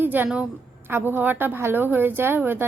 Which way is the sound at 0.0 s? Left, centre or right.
Right.